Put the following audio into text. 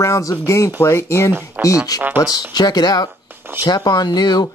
Rounds of gameplay in each. Let's check it out. Tap on new.